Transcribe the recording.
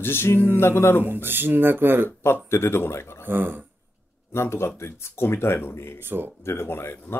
自信なくなるもんね。自信なくなる。パッて出てこないから。うん。なんとかって突っ込みたいのに、そう。出てこないのな。